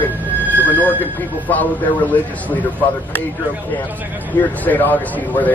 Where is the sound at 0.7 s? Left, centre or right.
Left.